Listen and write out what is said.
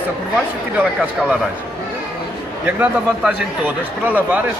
Por baixo e tiver a casca laranja. E a grande vantagem de todas, para lavar é